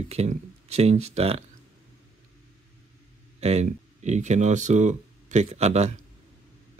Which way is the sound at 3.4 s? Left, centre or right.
Right.